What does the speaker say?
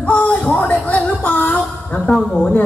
โอ้ยขอเด็กเล่นหรือเปล่า น้ำเต้าหนูเนี่ย